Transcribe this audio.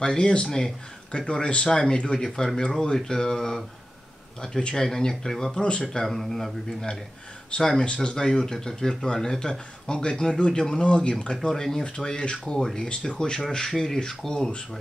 Полезные, которые сами люди формируют, отвечая на некоторые вопросы там на вебинаре, сами создают этот виртуальный. Это, он говорит, ну людям многим, которые не в твоей школе, если ты хочешь расширить школу свою.